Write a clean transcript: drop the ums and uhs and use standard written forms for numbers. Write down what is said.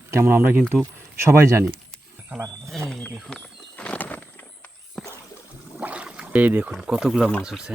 কেমন আমরা কিন্তু সবাই জানি। এই দেখুন কতগুলো মাছ উঠছে।